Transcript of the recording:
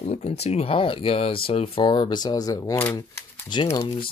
Looking too hot, guys, so far, besides that one gems.